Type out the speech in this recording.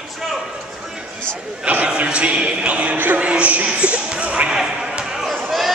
Number 13, Elliot Jones shoots 3.